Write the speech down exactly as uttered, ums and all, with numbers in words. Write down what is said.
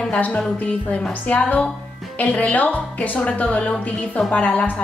No lo utilizo demasiado. El reloj, que sobre todo lo utilizo para las